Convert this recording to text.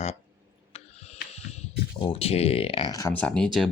บ โอเคคำศัพท์นี้เจอ